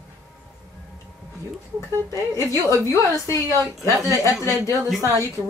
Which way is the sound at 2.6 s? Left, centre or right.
Left.